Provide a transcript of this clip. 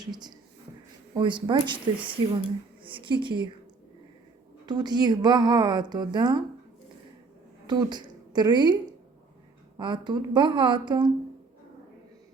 Ось, бачите, всі вони. Скільки їх? Тут їх багато, да? Тут три, а тут багато.